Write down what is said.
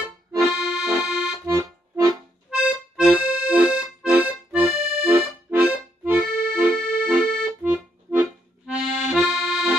(no speech)